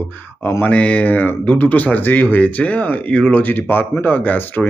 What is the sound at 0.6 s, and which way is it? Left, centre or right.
Speech, left.